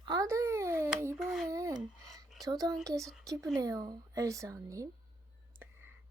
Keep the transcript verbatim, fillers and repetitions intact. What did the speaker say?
아, 네. 이번엔 저도 함께해서 기쁘네요. 엘사님.